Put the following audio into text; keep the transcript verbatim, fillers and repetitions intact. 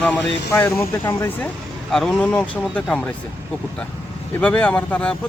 আমার এই পায়ের মধ্যে কামড়াইছে আর অন্য অন্য অংশের মধ্যে কামড়াইছে কুকুরটা। এভাবে আমার তারা।